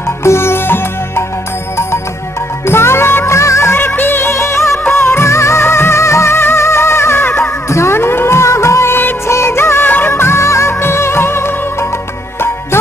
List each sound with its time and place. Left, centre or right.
0.2 s music: left
2.6 s music: left
3.7 s music: left